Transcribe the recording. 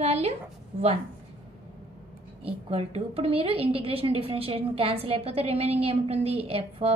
Value 1 equal to, ఇప్పుడు మీరు integration differentiation cancel అయిపోతే రిమైనింగ్ ఏముంటుంది? F.